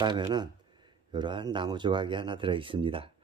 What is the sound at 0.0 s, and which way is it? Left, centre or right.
Speech, centre.